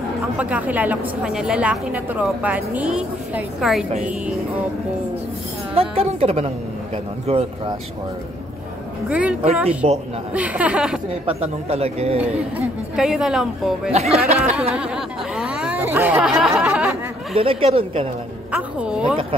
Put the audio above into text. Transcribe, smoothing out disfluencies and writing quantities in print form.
Ang pagkakilala ko sa kanya, lalaki na tropa ni Carding. Opo. Nagkaroon ka na ba ng ganon, girl crush or Girl crush? Tibo na ano? Kasi gusto niya ipatanong talaga eh. Kayo na lang po. Pwede. Hindi, nagkaroon ka na lang. Ako? Nagka-crush.